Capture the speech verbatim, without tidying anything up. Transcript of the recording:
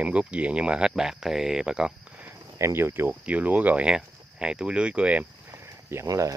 Em rút về nhưng mà hết bạc thì bà con. Em vô chuột vô lúa rồi ha. Hai túi lưới của em vẫn là.